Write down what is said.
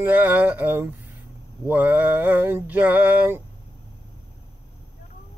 أفواجا.